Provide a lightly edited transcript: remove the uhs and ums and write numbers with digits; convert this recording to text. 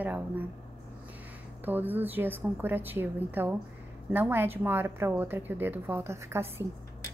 Né? Todos os dias com curativo. Então, não é de uma hora pra outra que o dedo volta a ficar assim.